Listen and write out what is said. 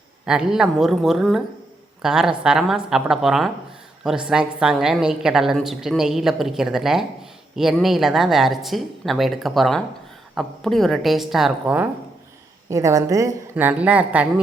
நல்லா மொறு மொறுன்னு கார சரமாக சாப்பிட போகிறோம். ஒரு ஸ்நாக்ஸ் தாங்க. நெய் கடலைன்னு சொல்லிட்டு நெய்யில் பொரிக்கிறதில் எண்ணெயில் தான் அதை அரைச்சி நம்ம எடுக்க போகிறோம். அப்படி ஒரு டேஸ்ட்டாக இருக்கும். இதை வந்து நல்லா தண்ணி.